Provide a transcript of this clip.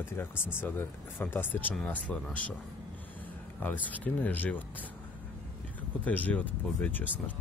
Kako sam se ovde fantastičan naslov našao. Ali suština je život. I kako taj život pobeđuje smrt.